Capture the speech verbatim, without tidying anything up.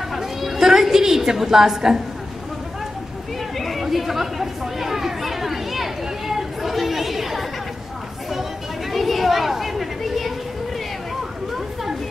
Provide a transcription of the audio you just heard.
То розділіться, будь ласка.